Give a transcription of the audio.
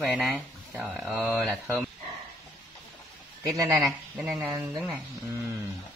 Về này, trời ơi là thơm. Tít lên đây này, lên đây đứng này. Ừ.